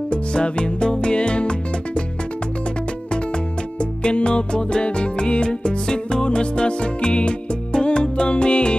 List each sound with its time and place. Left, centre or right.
0.1 s music: left
4.0 s music: left